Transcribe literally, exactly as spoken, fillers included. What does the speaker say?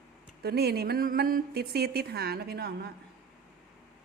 ตัวนี้นี่มันมันติดซีติดหาเนาะพี่น้องเนาะ